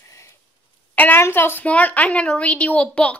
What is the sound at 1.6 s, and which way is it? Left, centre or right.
A woman's voice, left.